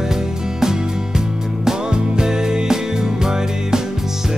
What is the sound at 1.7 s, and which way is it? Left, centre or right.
Music, centre.